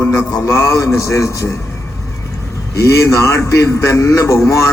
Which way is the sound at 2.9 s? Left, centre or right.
Left.